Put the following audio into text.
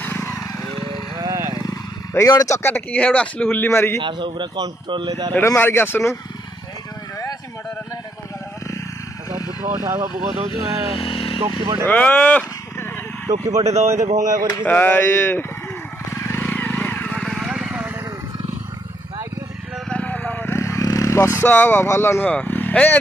ଏଇ ଗୋଟେ ଚକା ଟେକିକି ହେଡୁ ଆସିଲୁ ହୁଲି ମାରିକି। ସବୁ ପୁରା କଣ୍ଟ୍ରୋଲରେ ତାର। ଏଠୁ ମାରିକି ଆସୁନୁ। ସବୁ ଠା ସବୁ କରିଦଉଛି, ଟୋକି ପଟେ ଟୋକି ପଟେ ଦବ ଏମିତି ଭଙ୍ଗା କରିକି। କଷ ହବ, ଭଲ ନୁହଁ। ଏ।